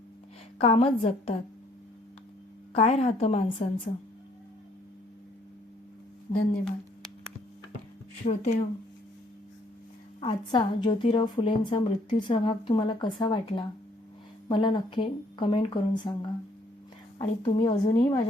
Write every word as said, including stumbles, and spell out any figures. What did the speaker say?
कामच जगतात. काय राहतं माणसांचं? धन्यवाद. श्रोते हो, आजचा ज्योतिराव फुलेंचा मृत्यूचा भाग तुम्हाला कसा वाटला मला नक्की कमेंट करून सांगा. आणि तुम्ही अजूनही माझ्या.